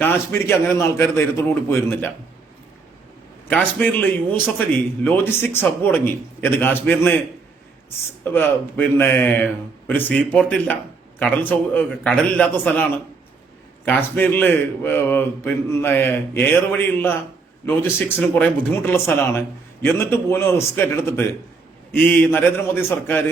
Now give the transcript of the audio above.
കാശ്മീരിക്ക് അങ്ങനെയൊന്നും ആൾക്കാർ ധൈര്യത്തോടു കൂടി പോയിരുന്നില്ല. കാശ്മീരിൽ യൂസഫ് അലി ലോജിസ്റ്റിക്സ് ഹബ്ബ് തുടങ്ങി. ഏത് കാശ്മീരിന് പിന്നെ ഒരു സീപോർട്ടില്ല, കടലില്ലാത്ത സ്ഥലമാണ്. കാശ്മീരിൽ പിന്നെ എയർ വഴിയുള്ള ലോജിസ്റ്റിക്സിനും കുറേ ബുദ്ധിമുട്ടുള്ള സ്ഥലമാണ്. എന്നിട്ട് പോലും റിസ്ക് ഏറ്റെടുത്തിട്ട് ഈ നരേന്ദ്രമോദി സർക്കാർ.